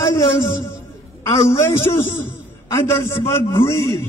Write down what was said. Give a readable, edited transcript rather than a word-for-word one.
Values are racist and it's about greed.